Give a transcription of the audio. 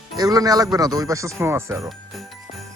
এগুলো নেওয়া লাগবে না তো, ওই পাশে স্নো আছে আরো।